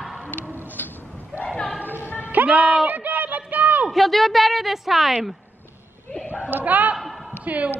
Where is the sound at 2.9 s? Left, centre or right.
Right.